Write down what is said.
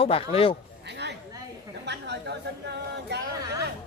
Bạc Liêu.